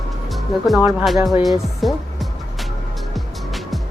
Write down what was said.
দেখুন আমার ভাজা হয়ে এসছে।